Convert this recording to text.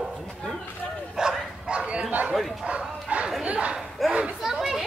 Are you pink? Yeah. Sweaty.